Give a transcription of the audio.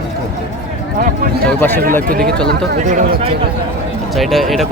আচ্ছা, ওই পাশেগুলো একটু দেখে চলেন তো। আচ্ছা, এটা এটা।